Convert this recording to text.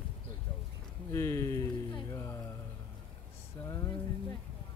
一、二、三。